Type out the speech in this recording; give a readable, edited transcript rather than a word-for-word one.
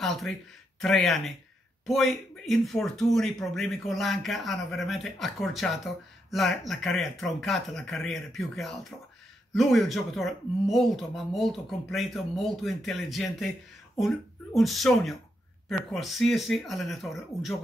Altri 3 anni. Poi infortuni, problemi con l'anca hanno veramente accorciato la carriera, troncato la carriera più che altro. Lui è un giocatore molto, ma molto completo, molto intelligente, un sogno per qualsiasi allenatore, un giocatore.